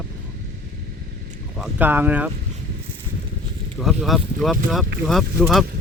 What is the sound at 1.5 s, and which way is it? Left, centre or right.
Speech, centre.